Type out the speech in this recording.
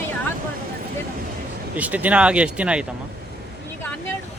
ಆಗಬಾರ್ದು ಅನ್ನೋದೇ ನಮ್ಮ ಉದ್ದೇಶ. ಇಷ್ಟು ದಿನ ಆಗಿ ಎಷ್ಟು ದಿನ ಆಯ್ತಮ್ಮ? ಈಗ 12.